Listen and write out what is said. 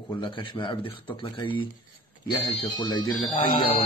ولا كاش ما عبد يخطط لك يهلكك ولا يدير لك حيه.